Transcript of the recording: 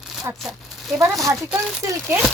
আচ্ছা, এবারে ভাটিকান সিল্কের।